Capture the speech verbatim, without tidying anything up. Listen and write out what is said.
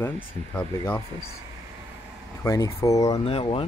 In public office. twenty-four on that one.